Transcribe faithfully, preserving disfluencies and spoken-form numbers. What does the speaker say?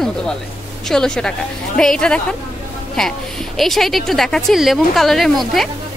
ষোলোশো টাকা। ভাই এটা দেখান। হ্যাঁ, এই শাড়িটা একটু দেখাচ্ছি, লেমন কালারের মধ্যে।